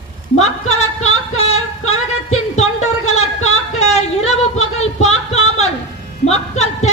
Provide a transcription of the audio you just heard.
மக்களை காக்க, கழகத்தின் தொண்டர்களை காக்க இரவு பகல் பார்க்காமல் மக்கள்.